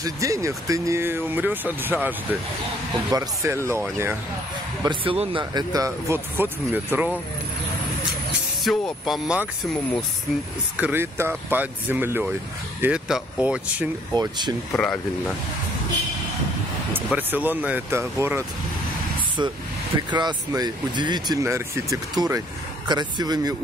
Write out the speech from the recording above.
Денег ты не умрешь от жажды в Барселоне. Барселона — это вот вход в метро. Все по максимуму скрыто под землей. И это очень-очень правильно. Барселона — это город с прекрасной, удивительной архитектурой, красивыми.